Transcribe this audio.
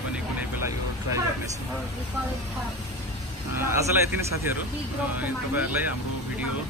पनि कुनै बेला यो ट्राई गर्नेछु। आजलाई यति नै साथीहरू। तपाईँहरूलाई हाम्रो भिडियो।